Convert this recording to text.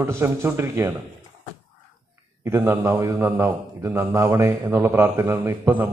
ശ്രമിച്ചുകൊണ്ടിരിക്കുകയാണ്. ഇത് നന്നാവും, ഇത് നന്നാവും, ഇത് നന്നാവണേ എന്നുള്ള പ്രാർത്ഥനയാണ് ഇപ്പം നമ്മൾ.